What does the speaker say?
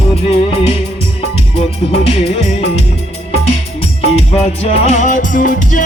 রে বন্ধু রে, কি বা জাদু।